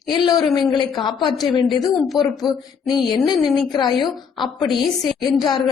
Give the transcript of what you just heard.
எல்லோரும் எங்களை காப்பாற்ற வேண்டியது உன் பொறுப்பு. நீ என்ன நினைக்கிறாயோ அப்படியே செய் என்றார்கள்.